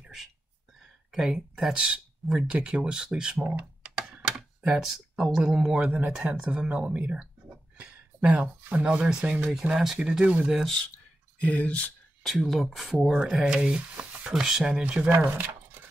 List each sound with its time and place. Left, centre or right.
1.1 s speech: centre
3.8 s computer keyboard: centre
5.9 s speech: right
7.4 s a sound: right
8.8 s speech: centre
11.4 s speech: left
12.2 s speech: centre
15.1 s speech: right